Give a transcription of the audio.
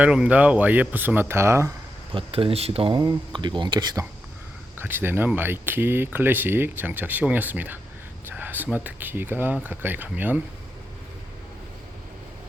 입니다. YF 소나타 버튼 시동 그리고 원격 시동 같이 되는 마이키 클래식 장착 시공이었습니다. 자, 스마트 키가 가까이 가면.